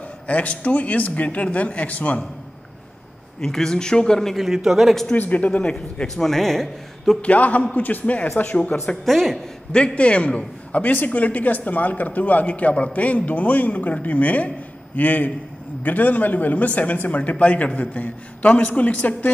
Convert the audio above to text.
x2 is greater than x1, increasing show करने के लिए। तो अगर x2 is greater than x1 है तो क्या हम कुछ इसमें ऐसा शो कर सकते हैं, देखते हैं हम लोग। अब इस इक्वलिटी का इस्तेमाल करते हुए आगे क्या बढ़ते हैं, इन दोनों इनइक्वलिटी में ये greater than value में 7 से मल्टीप्लाई कर देते हैं। तो हम इसको लिख सकते हैं।